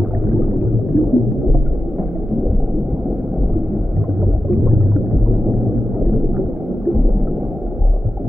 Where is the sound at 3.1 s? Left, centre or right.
Centre.